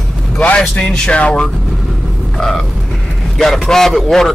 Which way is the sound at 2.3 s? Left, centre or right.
Centre.